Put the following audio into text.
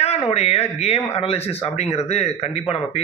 ரயானுடைய game analysis அப்படிங்கிறது கண்டிப்பாக நம்ம.